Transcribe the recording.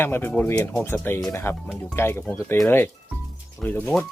มันเป็นบริเวณโฮมสเตย์นะครับ มันอยู่ใกล้กับโฮมสเตย์เลย คือตรงนู้น